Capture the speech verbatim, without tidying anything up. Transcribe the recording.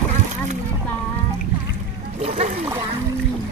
Kami pa. Kasi.